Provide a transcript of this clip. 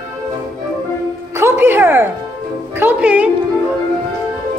Copy her. Copy.